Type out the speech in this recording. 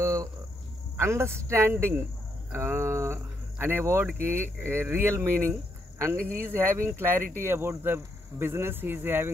Understanding అనే వర్డ్కి real meaning, and he is having clarity about the business, he is having.